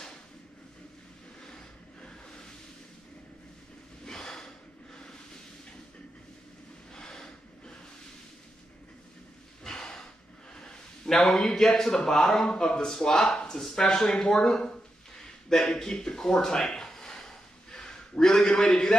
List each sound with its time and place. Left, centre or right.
2.0 s vehicle: left
4.1 s snort: centre
7.0 s snort: centre
9.7 s a sound: centre
10.5 s speech: centre
12.4 s speech: left
12.7 s speech: centre
15.1 s a sound: centre
18.1 s a sound: left
18.5 s speech: centre